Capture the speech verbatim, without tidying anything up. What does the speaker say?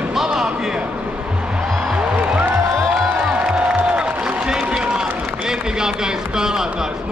Labākie! Un čempionāta vērtīgākais spēlētājs.